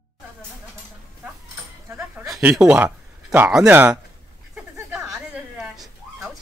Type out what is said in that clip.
哎呦我，干啥呢？这干啥呢？这是。